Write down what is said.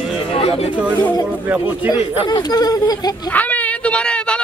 আমি তো ওই বড় বিয়া পড়ছি রে। আমি তোমারে ভালো।